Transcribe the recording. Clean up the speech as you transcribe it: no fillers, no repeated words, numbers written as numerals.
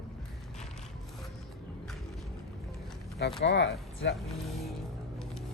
แล้วก็จะมี